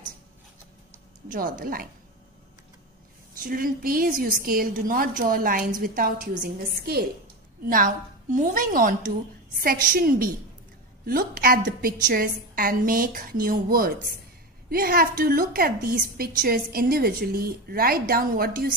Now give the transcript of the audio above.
Draw the line. Children, please use scale. Do not draw lines without using a scale. Now, moving on to section B. Look at the pictures and make new words. You have to look at these pictures individually, write down what you